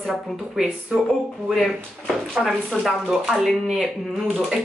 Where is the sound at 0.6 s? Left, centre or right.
Centre.